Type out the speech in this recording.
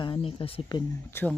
อันนี้ก็สิเป็นช่วง